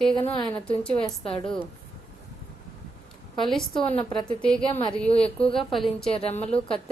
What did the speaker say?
తీగను ఆయన తుంచివేస్తాడు. ఫలిస్తూ ఉన్న ప్రతి తీగ మరియు ఎక్కువగా ఫలించే రెమ్మలు.